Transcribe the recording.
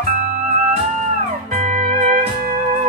(no speech)